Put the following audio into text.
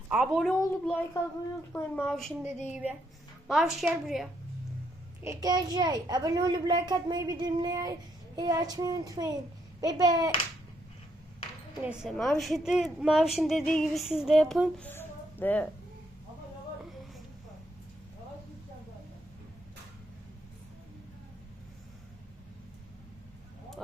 Abone olup like atmayı unutmayın Maviş'in dediği gibi. Maviş gel buraya. Arkadaşlar abone olup like atmayı, bildirimleri açmayı unutmayın. Bye bye. Neyse, Maviş'in dediği gibi siz de yapın. Ve